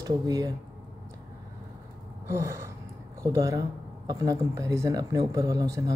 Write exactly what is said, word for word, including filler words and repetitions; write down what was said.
हो गई है। खुदारा अपना कंपैरिजन अपने ऊपर वालों से ना।